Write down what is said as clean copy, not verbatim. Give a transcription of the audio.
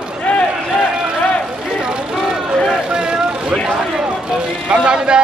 감사합니다.